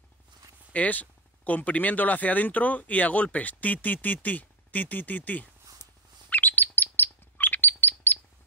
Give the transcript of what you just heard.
Es comprimiéndolo hacia adentro y a golpes, ti, ti, ti, ti, ti, ti, ti, ti.